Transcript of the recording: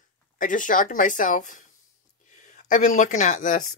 I just shocked myself. I've been looking at this.